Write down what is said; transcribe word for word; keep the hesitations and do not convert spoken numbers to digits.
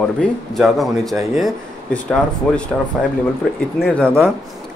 और भी ज़्यादा होनी चाहिए। Star four star five level पर इतने ज़्यादा।